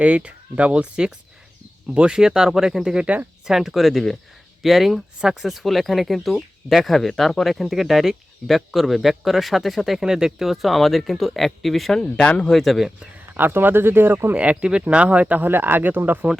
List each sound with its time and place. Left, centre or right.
0.0 s speech: right; by 2.8 s centre
2.8 s speech: centre
3.4 s speech: centre
10.0 s speech: centre
13.3 s speech: right
14.3 s speech: right